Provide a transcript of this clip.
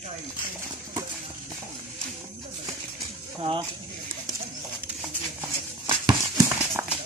Ha?